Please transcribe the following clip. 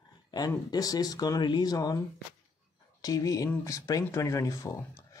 And this is gonna release on TV in spring 2024.